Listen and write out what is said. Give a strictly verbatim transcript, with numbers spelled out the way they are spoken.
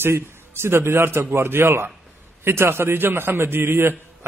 Sida bidaarta Guardiola. Xitaa Khadiijo Maxamed Diiriye.